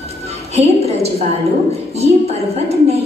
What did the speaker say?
हे ब्रजवालों, ये पर्वत नहीं।